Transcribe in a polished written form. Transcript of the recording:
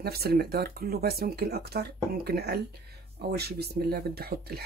نفس المقدار كله، بس ممكن أكتر ممكن أقل. أول شي بسم الله بدي أحط.